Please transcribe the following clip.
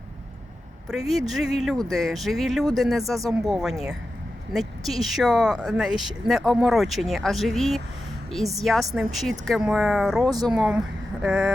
Привіт, живі люди! Живі люди не зазомбовані, не ті, що не оморочені, а живі із ясним, чітким розумом.